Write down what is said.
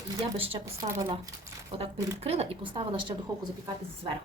І я би ще поставила, отак привідкрила і поставила ще в духовку запікатись зверху.